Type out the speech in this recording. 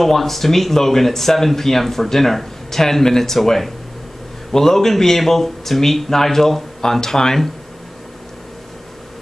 Wants to meet Logan at 7 p.m. for dinner, 10 minutes away. Will Logan be able to meet Nigel on time?